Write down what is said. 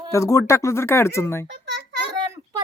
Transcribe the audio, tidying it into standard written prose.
त्यात गोड टाकलं तर काय अडचण नाही. पुरण.